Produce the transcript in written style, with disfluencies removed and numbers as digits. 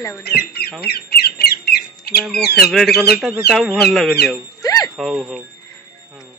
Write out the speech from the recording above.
ଲାଗୁନି। ଆଉ ନା, ମୋ ଫେଭରାଇଟ୍ କଲର୍ଟା ତୋତେ ଆଉ ଭଲ ଲାଗୁନି ଆଉ। ହଉ ହଉ, ହଁ।